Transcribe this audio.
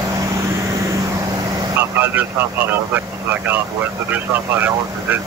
Centrale 271, sur la 40 Ouest, 271,